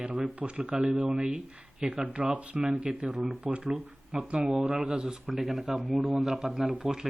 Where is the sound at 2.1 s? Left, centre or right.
Right.